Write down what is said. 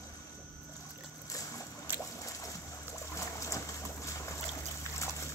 (no speech)